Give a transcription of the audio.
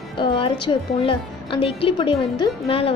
அரைச்சி வைப்போம்ல, அந்த இட்லி பொடியை வந்து மேலே.